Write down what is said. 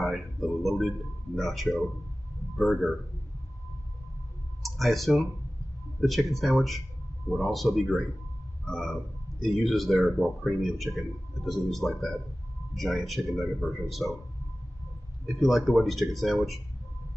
The loaded nacho burger. I assume the chicken sandwich would also be great. It uses their more premium chicken. It doesn't use like that giant chicken nugget version. So if you like the Wendy's chicken sandwich,